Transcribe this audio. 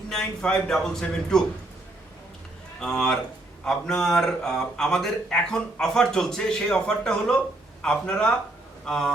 95772। আর আপনার আমাদের এখন অফার চলছে, সেই অফারটা হলো আপনারা